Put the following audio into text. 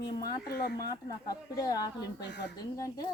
మీ మాటల్లో మాట నాకు అప్పుడే ఆకలింపు అయిపోద్ది. ఎందుకంటే.